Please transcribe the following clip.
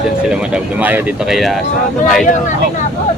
Diyan sila, madam. Dumayo dito kay Idol.